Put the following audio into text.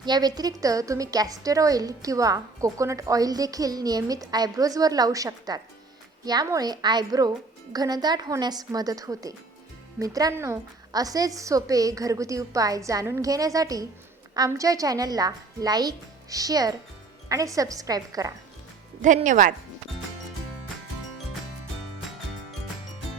या व्यतिरिक्त तुम्ही कॅस्टर ऑइल किंवा कोकोनट ऑइल देखील नियमित आयब्रोजवर लावू शकतात. यामुळे आयब्रो घनदाट होण्यास मदत होते. मित्रांनो, असेच सोपे घरगुती उपाय जाणून घेण्यासाठी आमच्या चॅनलला लाईक, शेअर आणि सबस्क्राईब करा. धन्यवाद.